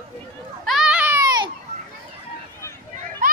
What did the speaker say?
Hey!